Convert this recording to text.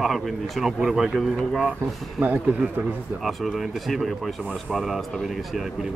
Quindi ce n'ho pure qualcheduno qua. Ma è anche giusto che ci sia. Assolutamente sì, perché poi insomma la squadra sta bene che sia equilibrata.